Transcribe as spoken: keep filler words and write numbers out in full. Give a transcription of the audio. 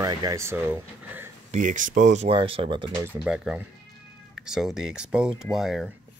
All right, guys, so the exposed wire, sorry about the noise in the background. So the exposed wire.